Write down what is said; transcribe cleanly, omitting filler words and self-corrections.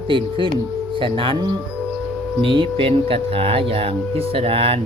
ตื่นขึ้น ฉะนั้น นี้เป็นคาถาอย่างพิสดาร